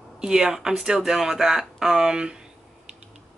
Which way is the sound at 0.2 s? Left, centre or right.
Centre.